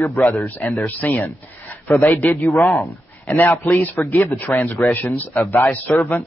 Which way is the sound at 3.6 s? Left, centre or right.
Left.